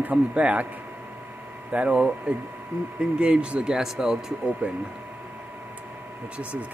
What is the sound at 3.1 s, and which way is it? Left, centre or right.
Speech, centre.